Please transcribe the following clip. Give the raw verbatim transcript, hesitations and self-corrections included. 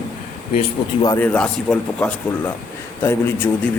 বৃহস্পতিবারের রাশিফল প্রকাশ করলাম। তাই বলি, যদি।